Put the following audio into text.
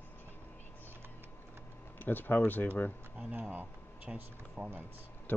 It's Power Saver. I know. Change the performance.